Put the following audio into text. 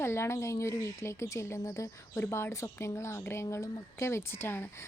കല്യാണം കഴിഞ്ഞൊരു വീട്ടിലേക്ക് ചെല്ലുന്നത് ഒരുപാട് സ്വപ്നങ്ങളും ആഗ്രഹങ്ങളും ഒക്കെ വെച്ചിട്ടാണ്.